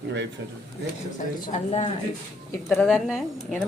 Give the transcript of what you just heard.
അല്ല, ഇത്ര തന്നെ ഇങ്ങനെ.